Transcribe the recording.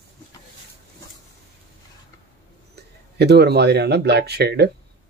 இது ஒரு மாதிரியான பிளாக் ஷேடு.